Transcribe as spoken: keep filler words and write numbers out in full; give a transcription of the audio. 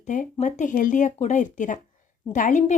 ಮತ್ತು ಹೆಲ್ದಿಯಾಗಿ ಕೂಡ ಇರ್ತೀರ. ದಾಳಿಂಬೆ.